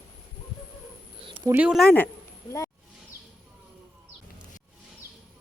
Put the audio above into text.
পুলি ওলাই নাই? ওলাই।